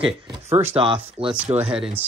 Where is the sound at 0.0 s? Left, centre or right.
Right.